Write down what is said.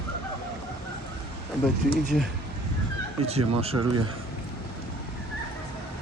Betty idzie, idzie, maszeruje.